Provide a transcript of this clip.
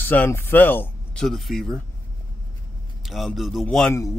Son fell to the Fever. The one